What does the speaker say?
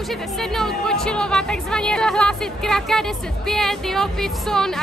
Můžete sednout, počilovat, takzvaně zahlásit kraka 10-5, jo, pivson.